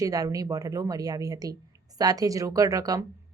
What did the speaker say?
દારૂની બોટલો મળી આવી હતી. સાથે જ રોકડ રકમ.